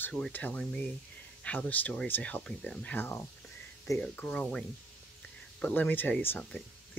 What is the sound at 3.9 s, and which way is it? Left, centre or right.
Speech, left.